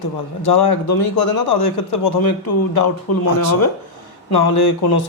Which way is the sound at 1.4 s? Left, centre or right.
Left.